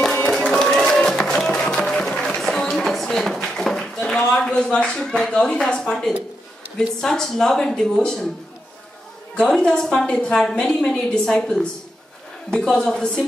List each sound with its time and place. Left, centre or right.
0.5 s music: centre
1.8 s music: centre
2.0 s a sound: centre
5.7 s a woman's voice: centre
9.4 s a woman's voice: centre